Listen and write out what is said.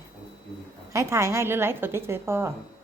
โอเคครับ ให้ถ่ายให้หรือไลฟ์สดเฉยๆพอ